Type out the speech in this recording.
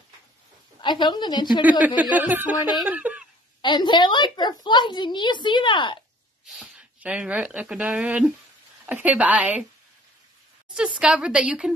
I filmed an intro to a video this morning, and they're like reflecting. You see that? Shine bright like a diamond. Okay, bye. Just discovered that you can